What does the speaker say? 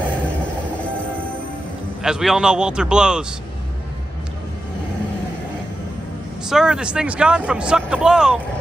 As we all know, Walter blows. Sir, this thing's gone from suck to blow.